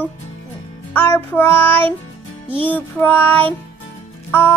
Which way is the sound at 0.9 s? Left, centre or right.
Centre.